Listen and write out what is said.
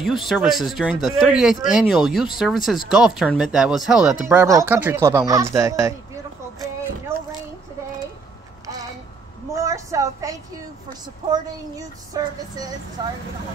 Youth Services during the 38th Annual Youth Services Golf Tournament that was held at the Brattleboro Country Club on Wednesday. Beautiful day, no rain today, and more so, thank you for supporting Youth Services. Sorry we don't have